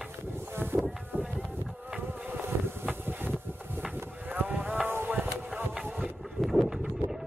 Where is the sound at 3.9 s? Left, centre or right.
Right.